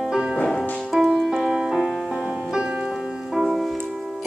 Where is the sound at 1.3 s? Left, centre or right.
Centre.